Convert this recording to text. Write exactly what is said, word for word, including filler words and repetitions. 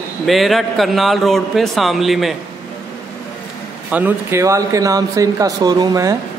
Meerut Karnal road पे शामली में अनुज खेवाल के नाम से इनका शोरूम है।